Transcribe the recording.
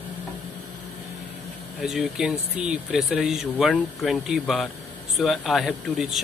As you can see, pressure is 120 bar, so I have to